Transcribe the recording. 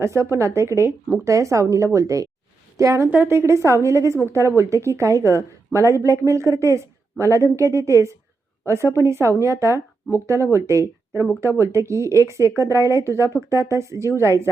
असं पण आता इकडे मुक्ता या सावनीला बोलते. त्यानंतर आता इकडे सावनी लगेच मुक्ताला बोलते की काय ग, मला ब्लॅकमेल करतेस, मला धमक्या देतेस, असं पण ही सावनी आता मुक्ताला बोलते. तर मुक्ता बोलते की एक सेकंद राहिलाय तुझा फक्त आता जीव जायचा.